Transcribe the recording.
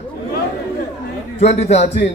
2013.